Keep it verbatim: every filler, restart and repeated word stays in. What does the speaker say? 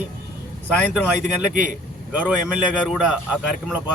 సాయంత్రం ఐదు గంటలకి గౌరవ ఎమ్మెల్యే గారు కూడా ఆ కార్యక్రమంలో.